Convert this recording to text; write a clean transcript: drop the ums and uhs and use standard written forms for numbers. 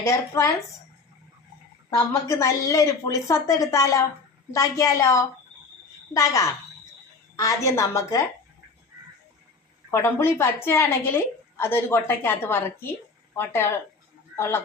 Dear friends, നമുക്ക് നല്ലൊരു പുളിസത്ത് എടുത്താലോ? ഉണ്ടാക്കിയാലോ? ഉണ്ടാക്കാം. ആദ്യം നമുക്ക് കൊടംപുളി പച്ചയാണെങ്കിൽ അതൊരു കൊട്ടയ്ക്കകത്ത് പറക്കി കൊട്ട ഉള്ള.